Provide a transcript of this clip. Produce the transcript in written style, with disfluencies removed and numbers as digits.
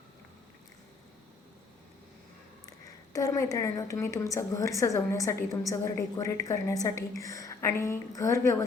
तर मैत्रिणींनो, तुम्ही तुमचं घर सजवण्यासाठी, तुमचं घर डेकोरेट करण्यासाठी आणि घर व्यवस्थित.